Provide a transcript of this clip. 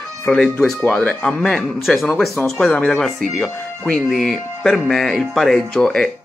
Fra le due squadre. A me, cioè, queste sono squadre della metà classifica, quindi per me il pareggio è